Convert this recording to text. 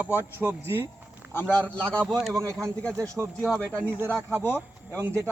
নিরাপদ সবজি আমরা লাগাবো এবং এখান থেকে যে সবজি হবে এটা নিজেরা খাবো এবং যেটা।